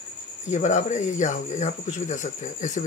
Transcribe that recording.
ये बराबर है, ये या हो गया, यहाँ पे कुछ भी दे सकते हैं, ऐसे भी।